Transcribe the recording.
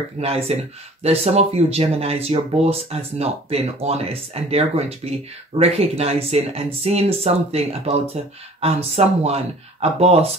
Recognizing that some of you Geminis, your boss has not been honest, and they're going to be recognizing and seeing something about someone, a boss.